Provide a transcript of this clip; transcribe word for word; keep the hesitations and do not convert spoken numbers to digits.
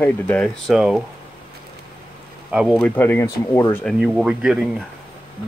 Paid today, so I will be putting in some orders, and you will be getting.